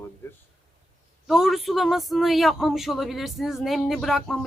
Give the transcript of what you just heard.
Olabilir. Doğru sulamasını yapmamış olabilirsiniz, nemli bırakmamış.